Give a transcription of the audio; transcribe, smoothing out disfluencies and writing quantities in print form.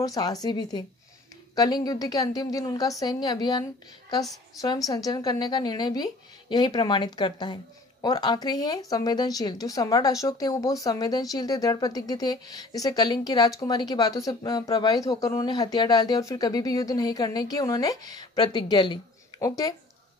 और साहसी भी थे। कलिंग युद्ध के अंतिम दिन उनका सैन्य अभियान का स्वयं संचालन करने का निर्णय भी यही प्रमाणित करता है। और आखिरी है संवेदनशील। जो सम्राट अशोक थे वो बहुत संवेदनशील थे, दृढ़ प्रतिज्ञ थे। जैसे कलिंग की राजकुमारी की बातों से प्रभावित होकर उन्होंने हथियार डाल दिया और फिर कभी भी युद्ध नहीं करने की उन्होंने प्रतिज्ञा ली। ओके।